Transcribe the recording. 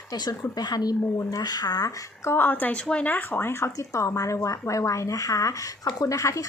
อยากชวนคุณไปฮันนีมูนนะคะ ก็เอาใจช่วยนะ ขอให้เขาติดต่อมาไวๆนะคะ ขอบคุณนะคะที่